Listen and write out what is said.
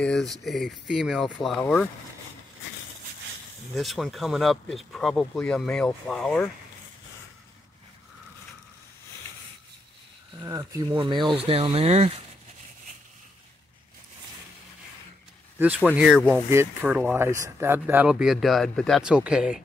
Is a female flower. And this one coming up is probably a male flower. A few more males down there. This one here won't get fertilized. That'll be a dud, but that's okay.